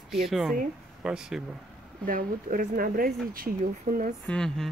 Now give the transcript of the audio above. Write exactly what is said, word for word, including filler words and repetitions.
Специи. Все, спасибо. Да, вот разнообразие чаев у нас. Угу.